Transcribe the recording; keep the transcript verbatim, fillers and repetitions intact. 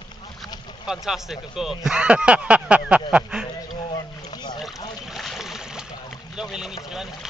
Fantastic, of course. You don't really need to do anything.